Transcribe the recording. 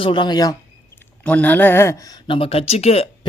சொல்கிறாங்க ஐயா, உன்னால் நம்ம கட்சிக்கு.